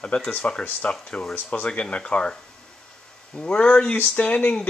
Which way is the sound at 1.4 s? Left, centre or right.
Left.